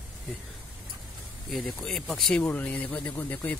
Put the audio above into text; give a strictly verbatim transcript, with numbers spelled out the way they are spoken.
ये देखो ये पक्षी उड़ रहे हैं, देखो देखो देखो ये।